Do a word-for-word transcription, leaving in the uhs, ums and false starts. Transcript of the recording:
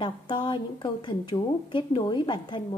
Đọc to những câu thần chú kết nối bản thân.